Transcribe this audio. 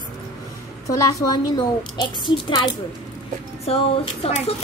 So last one, you know, Exceed Driver. So.